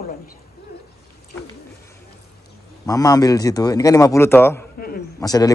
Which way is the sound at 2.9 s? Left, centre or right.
Centre.